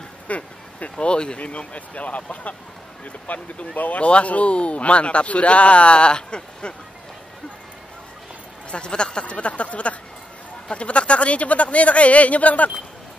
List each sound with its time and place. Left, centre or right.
0.3 s speech: left
0.9 s speech: left
1.4 s speech: left
3.7 s speech: left
4.1 s speech: left
8.7 s speech: left
9.2 s speech: left